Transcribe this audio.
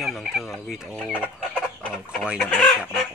ខ្ញុំនឹងធ្វើវីដេអូក្រោយដើម្បីប្រាប់បងប្អូន។